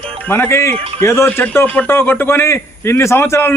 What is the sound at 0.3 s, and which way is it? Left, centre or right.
A man's voice, left.